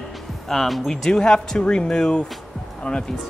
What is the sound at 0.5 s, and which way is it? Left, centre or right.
Speech, centre.